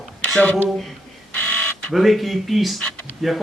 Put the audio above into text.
Це був Великий піст,